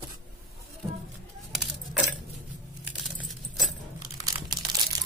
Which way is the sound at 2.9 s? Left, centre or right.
Centre.